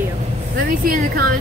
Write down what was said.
Let me see in the comments.